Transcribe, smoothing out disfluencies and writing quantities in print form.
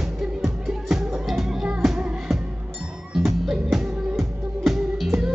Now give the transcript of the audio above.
Cannot control the weather. We never let them get into.